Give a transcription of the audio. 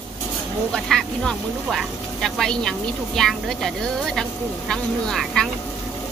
หมูกระทะพี่น้องมึงดูว่า จักว่าอีหยังมีทุกอย่างเด้อจ้ะเด้อ ทั้งกุ้ง ทั้งเนื้อ ทั้ง